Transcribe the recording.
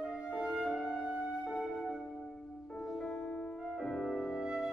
(no speech)